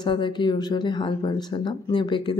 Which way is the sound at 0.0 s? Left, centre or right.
Centre.